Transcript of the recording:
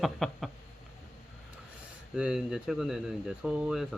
근데 이제 최근에는 이제 소에서.